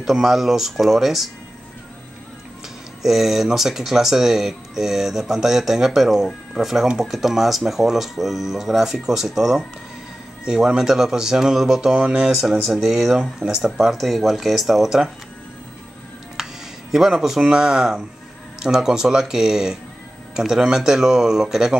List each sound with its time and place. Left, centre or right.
0.0 s speech: centre
3.0 s speech: centre
12.4 s speech: centre
16.4 s music: centre
16.9 s speech: centre